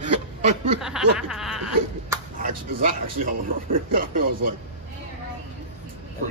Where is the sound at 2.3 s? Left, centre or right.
Right.